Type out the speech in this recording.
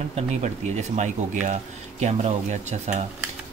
करनी पड़ती है, जैसे माइक हो गया, कैमरा हो गया अच्छा सा।